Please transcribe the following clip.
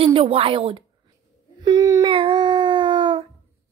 In the wild. Meow.